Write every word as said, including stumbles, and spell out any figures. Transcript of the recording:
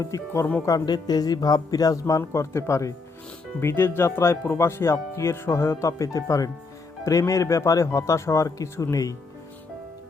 কর্মকাণ্ডে তেজি ভাব বিরাজমান করতে পারে। বিদেশ যাত্রায় প্রবাসী আত্মীয়ের সহায়তা পেতে পারেন। প্রেমের ব্যাপারে হতাশ হওয়ার কিছু নেই।